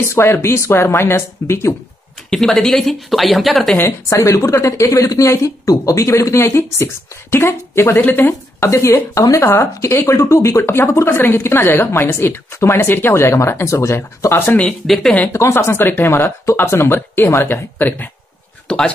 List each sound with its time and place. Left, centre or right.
0.1 s speech: left
2.2 s speech: centre
4.1 s speech: left
6.0 s speech: left
8.5 s speech: left
11.9 s speech: left
14.6 s speech: centre
15.3 s speech: left
17.7 s speech: left
18.7 s speech: centre